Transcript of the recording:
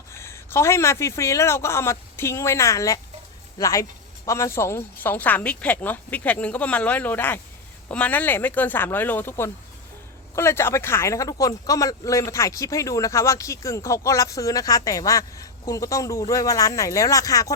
เขาให้มาฟรีๆแล้วเราก็เอามาทิ้งไว้นานแล้ว หลายประมาณสองสองสาม big pack เนาะ big pack หนึ่งก็ประมาณ100โลได้ ประมาณนั้นแหละไม่เกิน300โลทุกคน ก็เลยจะเอาไปขายนะคะทุกคนก็มาเลยมาถ่ายคลิปให้ดูนะคะ ว่าขี้กึ่งเขาก็รับซื้อนะคะ แต่ว่าคุณก็ต้องดูด้วยว่าร้านไหนแล้วราคาค่อน